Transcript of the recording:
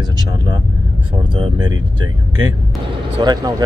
Inshallah, for the marriage day. Okay, so right now.